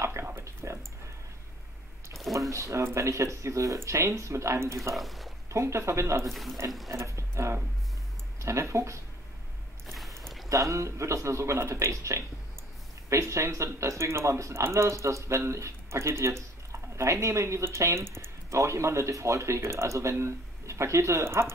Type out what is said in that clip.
Abgearbeitet werden. Und wenn ich jetzt diese Chains mit einem dieser Punkte verbinde, also diesen NF-Hooks, dann wird das eine sogenannte Base Chain. Base Chains sind deswegen nochmal ein bisschen anders, dass wenn ich Pakete jetzt reinnehme in diese Chain, brauche ich immer eine Default-Regel. Also wenn ich Pakete habe,